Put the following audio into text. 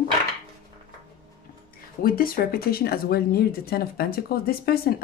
With this reputation as well near the Ten of Pentacles, this person